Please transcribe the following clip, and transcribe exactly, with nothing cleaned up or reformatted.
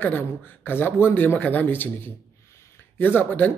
Ka damu, ka zaɓi wanda ya maka, za mu yi ciniki. Ya zaɓi ɗan.